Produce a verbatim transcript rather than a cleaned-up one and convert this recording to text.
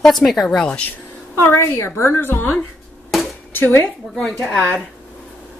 Let's make our relish. Alrighty, our burner's on. To it, we're going to add